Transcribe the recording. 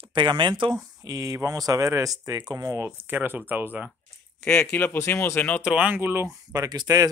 pegamento y vamos a ver qué resultados da. Okay, aquí la pusimos en otro ángulo para que ustedes